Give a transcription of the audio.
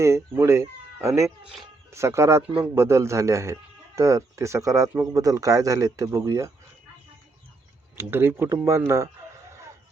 मुळे अनेक सकारात्मक बदल झाले आहेत. तर ते सकारात्मक बदल काय झाले ते बघूया. गरीब कुटुंबांना.